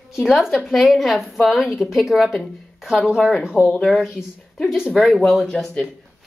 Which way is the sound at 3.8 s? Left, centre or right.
Centre.